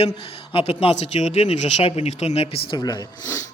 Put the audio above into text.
А 15,1 і вже шайбу ніхто не підставляє.